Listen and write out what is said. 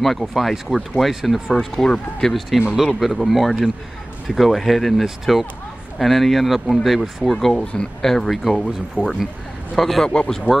Michael Fahey scored twice in the first quarter, give his team a little bit of a margin to go ahead in this tilt. And then he ended up one day with 4 goals, and every goal was important. Talk about what was working.